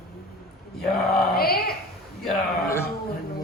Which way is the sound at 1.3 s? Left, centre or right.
Left.